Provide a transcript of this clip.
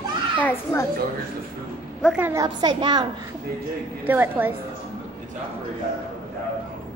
Guys, look. So here's the food. Look at it upside down. Hey, Jake, Do it, please. It's operating.